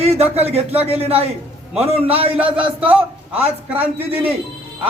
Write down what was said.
दखल घेतला गेली नाही. म्हणून ना इलाज असतो आज क्रांती दिनी.